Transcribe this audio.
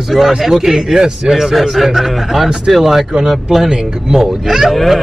You are looking. Yes. I'm still like on a planning mode, you know.